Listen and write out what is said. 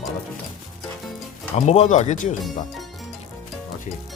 말았죠. 안 먹어봐도 알겠지요, 전부 다. 맛이.